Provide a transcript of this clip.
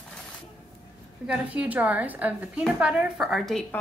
We got a few jars of the peanut butter for our date